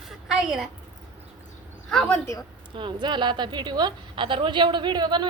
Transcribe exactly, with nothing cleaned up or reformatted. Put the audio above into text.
हाय की ना? हा म्हणते बघ. हां, झाला आता व्हिडिओ. आता रोज एवढं व्हिडिओ बनव.